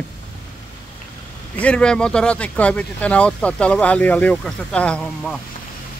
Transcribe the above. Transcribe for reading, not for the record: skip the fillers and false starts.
Hirveän monta ratikkaa ei piti tänään ottaa, täällä on vähän liian liukasta tähän hommaan.